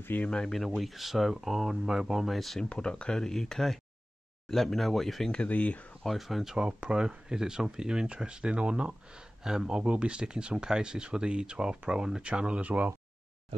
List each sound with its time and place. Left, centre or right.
0.3 s speech: centre
2.7 s speech: centre
5.5 s speech: left
6.0 s speech: centre
6.6 s speech: centre